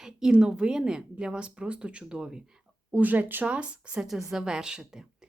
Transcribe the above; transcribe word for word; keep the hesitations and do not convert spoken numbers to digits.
І новини для вас просто чудові. Уже час все це завершити.